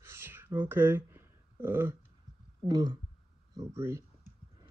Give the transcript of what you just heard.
Okay. Okay.